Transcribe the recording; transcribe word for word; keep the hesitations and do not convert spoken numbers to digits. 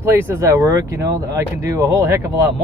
Places I work, you know, I can do a whole heck of a lot more.